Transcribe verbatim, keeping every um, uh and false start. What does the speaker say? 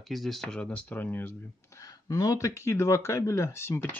И здесь тоже односторонний U S B. Но такие два кабеля симпатичные.